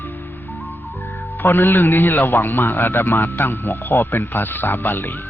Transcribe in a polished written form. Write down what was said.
เพราะนั้นเรื่องนี้ให้ระวังมากอาตมาตั้งหัวข้อเป็นภาษาบาลี